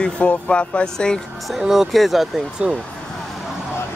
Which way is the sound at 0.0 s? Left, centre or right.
Centre.